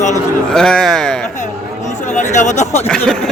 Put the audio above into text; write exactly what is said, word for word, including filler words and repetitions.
ভালো ছিল। হ্যাঁ। অনুষ্ঠানের বাড়ি যাবো তো।